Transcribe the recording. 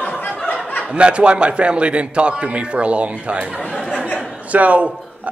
And that's why my family didn't talk to me for a long time. So.